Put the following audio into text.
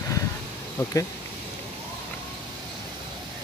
Okay.